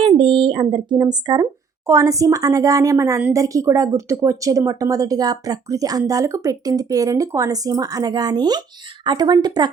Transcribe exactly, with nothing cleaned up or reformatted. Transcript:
అండి, అందరికీ నమస్కారం. కోనసీమ అనగానే మన అందరికీ కూడా గుర్తుకు వచ్చేది మొట్టమొదటిగా ప్రకృతి అందాలకు పెట్టింది పేరండి కోనసీమ అనగానే. అటువంటి.